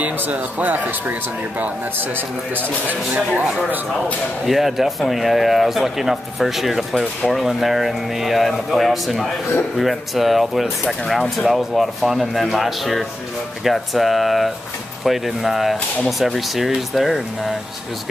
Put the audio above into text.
Games of playoff experience under your belt, and that's something that this team doesn't really have a lot of. So. Yeah, definitely. I was lucky enough the first year to play with Portland there in the playoffs, and we went all the way to the second round, so that was a lot of fun. And then last year, I got played in almost every series there, and it was good.